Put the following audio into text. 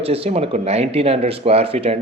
వచ్చేసి మనకు 1900 square feet అండి.